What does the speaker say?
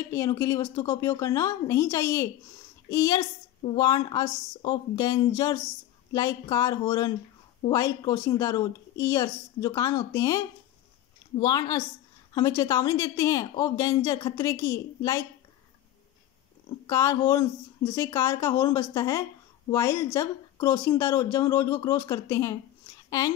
या नुकीली वस्तु का उपयोग करना नहीं चाहिए। Ears warn us of dangers like car horn while crossing the road. Ears जो कान होते हैं, वार्न अस हमें चेतावनी देते हैं, ऑफ डेंजर खतरे की, like car horns जैसे कार का हॉर्न बजता है, वाइल जब, crossing the road जब हम रोड को क्रॉस करते हैं। एंड।